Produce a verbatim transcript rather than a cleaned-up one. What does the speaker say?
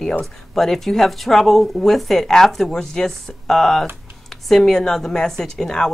But if you have trouble with it afterwards, just uh, send me another message and I will.